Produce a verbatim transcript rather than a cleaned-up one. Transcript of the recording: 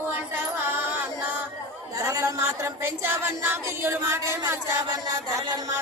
అంటావా అన్నా? ధరలను మాత్రం పెంచావన్నా, బిల్లులు మాటే మార్చావన్నా, ధరలను.